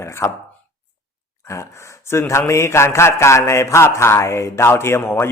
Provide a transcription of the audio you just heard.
นะครับ ซึ่งทั้งนี้การคาดการณ์ในภาพถ่ายดาวเทียมของ